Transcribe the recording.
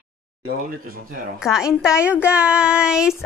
Ja, lite sånt här då. Kain tayo, guys!